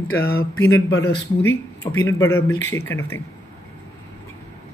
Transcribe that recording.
Peanut butter smoothie or peanut butter milkshake kind of thing.